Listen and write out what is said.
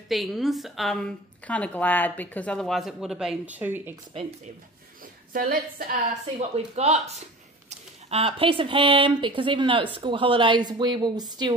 Things, I'm kind of glad because otherwise it would have been too expensive. So let's see what we've got. Piece of ham, because even though it's school holidays, we will still